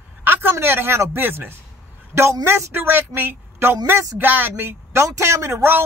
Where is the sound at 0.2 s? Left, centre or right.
Right.